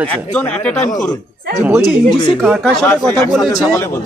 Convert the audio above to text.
একজন এট এ টাইম করুন। যে বলছি ইউজিসি কার কার সাথে কথা বলেছে?